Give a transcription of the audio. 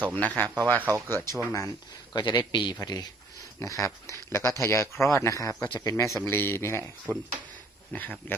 สมนะครับ เพราะว่าเขาเกิดช่วงนั้นก็จะได้ปีพอดี นะครับ แล้วก็ทยอยคลอดนะครับ ก็จะเป็นแม่สำลีนี่แหละคุณ นะครับแล้ว